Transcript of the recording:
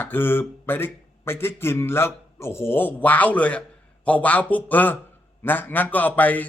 คือไปได้กินแล้วโอ้โหว้าวเลยอ่ะพอว้าวปุ๊บเออนะงั้นก็เอาไป